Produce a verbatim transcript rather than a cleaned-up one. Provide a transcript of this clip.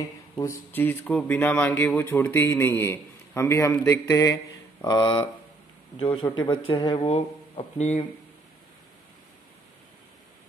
उस चीज़ को बिना मांगे वो छोड़ते ही नहीं है। हम भी हम देखते हैं जो छोटे बच्चे हैं वो अपनी।